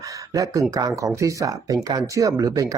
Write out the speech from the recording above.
และกึ่งกลางของศีรษะเป็นการเชื่อมหรือเป็นการ